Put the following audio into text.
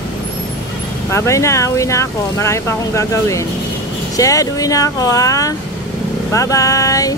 Bye-bye na, uwi na ako. Marami pa akong gagawin. Shed, uwi na ako ha. Bye-bye.